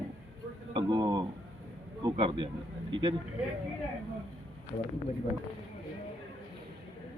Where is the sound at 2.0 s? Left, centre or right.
Right.